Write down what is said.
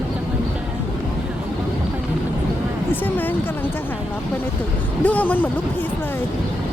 กำลังจะหายวับเข้าไปในตึกข้างล่าง ใช่ไหมกำลังจะหายลับไปในตึก ดูมันเหมือนลูกพีชเลย